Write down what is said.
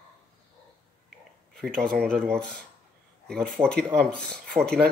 3100 watts. You got 14 amps, 49